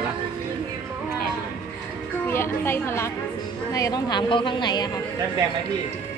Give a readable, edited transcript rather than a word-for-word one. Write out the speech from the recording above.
เปียะไส้ทะลัก น่าจะต้องถามเขาข้างในอะค่ะ แดงไหมพี่?